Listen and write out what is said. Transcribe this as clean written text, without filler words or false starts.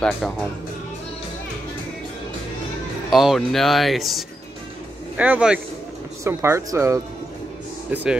Back at home. Oh, nice. I have like some parts of this.